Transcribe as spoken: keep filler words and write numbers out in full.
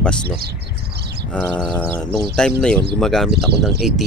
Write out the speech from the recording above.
No. Uh, nung time na yon, gumagamit ako ng A T.